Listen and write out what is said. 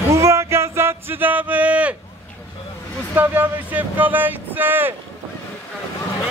Uwaga, zaczynamy! Ustawiamy się w kolejce!